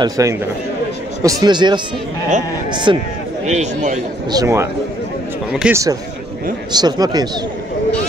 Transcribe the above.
2000 درهم. والسنة دايرة السن؟ السن غير الجموعيه. الجموعة ما كاينش الشرط، الشرط ما كاينش.